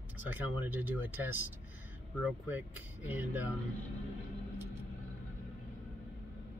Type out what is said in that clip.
So I kind of wanted to do a test real quick and